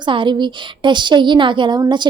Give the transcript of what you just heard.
ఒకసారి ఇవి టెస్ట్ చెయ్యి, నాకు ఎలా ఉన్నా.